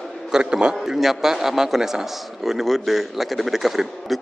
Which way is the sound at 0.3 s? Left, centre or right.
Centre.